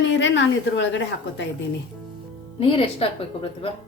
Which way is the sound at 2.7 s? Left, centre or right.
Left.